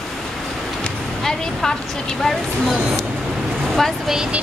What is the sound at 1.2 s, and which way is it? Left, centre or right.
Speech, centre.